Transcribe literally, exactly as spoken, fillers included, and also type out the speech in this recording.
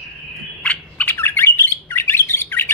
(no speech)